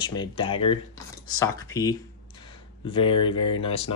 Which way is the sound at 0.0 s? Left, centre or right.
Centre.